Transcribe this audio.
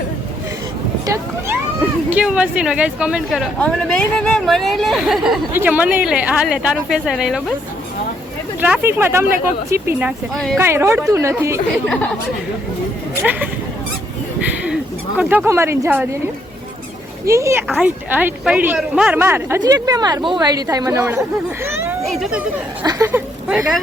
કેવું મસ્તીનો guys, comment કરો. અમને બે ને લે, મને લે. એ કે મને લે, હા લે, તારું ફેસ લઈ લો બસ. ટ્રાફિકમાં તમને કોક ચીપી નાખશે, કાંઈ રડતું નથી. કોક ધક્કો મારીને જવા દે ને. એ હાઈટ હાઈટ પડી, માર માર, હજી એક બે માર, બહુ વાયડી થાય મને હમણાં. એ જોતો જોતો.